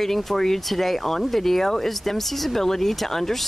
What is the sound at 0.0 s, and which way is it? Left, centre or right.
Speech, centre.